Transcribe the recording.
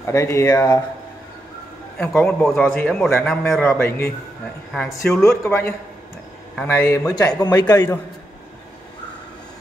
Ở đây thì em có một bộ giò dĩa 105 R7000. Đấy, hàng siêu lướt các bác nhé. Đấy, hàng này mới chạy có mấy cây thôi.